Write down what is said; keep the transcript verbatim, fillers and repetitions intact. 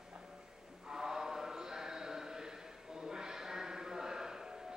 On the west bank of the Nile.